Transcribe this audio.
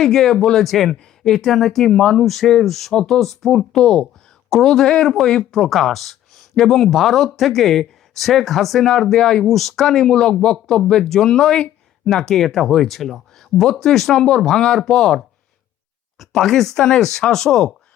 গিয়ে বলেছেন এটা নাকি মানুষের স্বতঃস্ফূর্ত ক্রোধের বহিঃপ্রকাশ এবং ভারত থেকে শেখ হাসিনার দেয়া উস্কানিমূলক বক্তব্যের জন্যই নাকি এটা হয়েছিল। 32 নম্বর ভাঙার পর পাকিস্তানের শাসক